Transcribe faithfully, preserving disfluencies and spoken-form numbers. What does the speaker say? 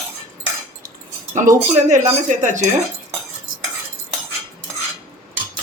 நம்ம உப்புலேருந்து எல்லாமே சேர்த்தாச்சு.